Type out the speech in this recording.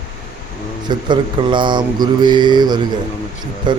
சித்தருக்கெல்லாம் குருவே வருக. சித்தர்.